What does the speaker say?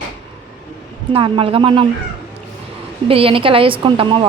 నార్మల్గా మనం బిర్యానీకి ఎలా వేసుకుంటామో.